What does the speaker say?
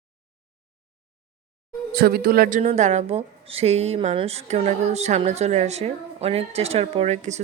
ছবি তোলার জন্য দাঁড়াবো, সেই মানুষ কেউ না কেউ সামনে চলে আসে। অনেক চেষ্টার পরে কিছু।